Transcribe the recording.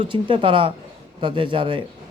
চিন্তা তারা তাদের যারা।